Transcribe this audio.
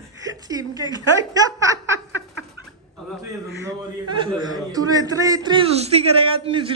छीन के क्या क्या? अब तो ये जमजम और ये तूने इतनी इतनी सुस्ती करेगा, इतनी।